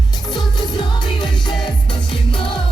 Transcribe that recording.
Co ty zrobiłeś, że spać nie mogę?